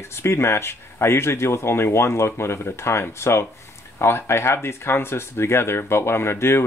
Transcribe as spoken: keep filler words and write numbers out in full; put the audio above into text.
Speed match, I usually deal with only one locomotive at a time. So I'll, I have these consisted together, but what I'm going to do